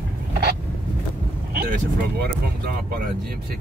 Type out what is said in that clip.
Aí você falou, agora vamos dar uma paradinha pra você.